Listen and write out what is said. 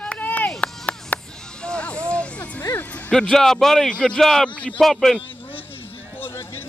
Good job, buddy. Good job. Keep pumping.